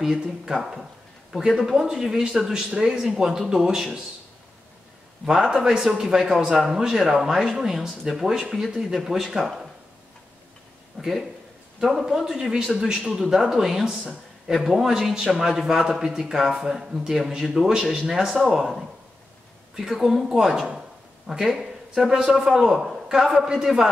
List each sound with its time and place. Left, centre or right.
0.0 s a man's voice: centre
5.2 s a man's voice: centre
11.0 s a man's voice: centre
19.9 s a man's voice: centre